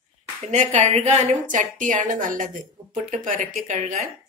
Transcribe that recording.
പിന്നെ കഴുകാനും ചട്ടിയാണ് നല്ലത്. ഉപ്പിട്ട് പെരക്കി കഴുകാൻ.